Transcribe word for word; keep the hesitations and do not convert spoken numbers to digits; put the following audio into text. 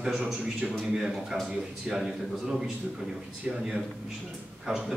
Też oczywiście, bo nie miałem okazji oficjalnie tego zrobić, tylko nieoficjalnie. Myślę, że każdemu.